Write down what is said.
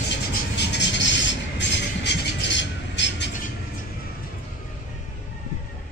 (no speech)